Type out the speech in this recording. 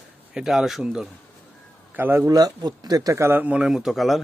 এটা আরো সুন্দর কালারগুলা, প্রত্যেকটা কালার মনের মতো কালার।